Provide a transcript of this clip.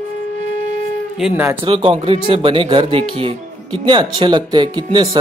ये natural concrete से बने घर देखिए, कितने अच्छे लगते हैं, कितने।